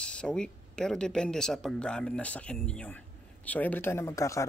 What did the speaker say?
a week. Pero depende sa paggamit ng sasakyan ninyo. So every time na magkakaroon